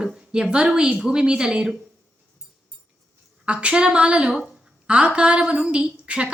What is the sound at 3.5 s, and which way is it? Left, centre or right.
A woman's voice, centre.